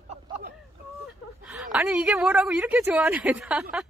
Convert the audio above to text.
아니, 이게 뭐라고 이렇게 좋아하나이다.